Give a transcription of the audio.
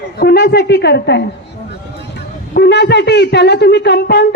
कुणासाठी करताय? कुणासाठी? त्याला तुम्ही कंपाऊंड.